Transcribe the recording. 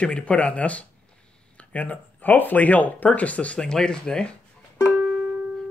To me to put on this, and hopefully he'll purchase this thing later today.